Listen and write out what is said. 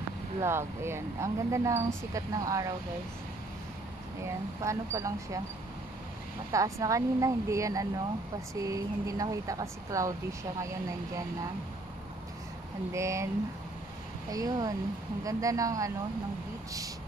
Vlog. Ayan. Ang ganda ng sikat ng araw, guys. Ayan. Paano pa lang siya? Mataas na kanina, hindi yan ano, kasi hindi nakita kasi cloudy siya. Ngayon, nandyan na. And then, ayun, ang ganda ng ano, ng beach.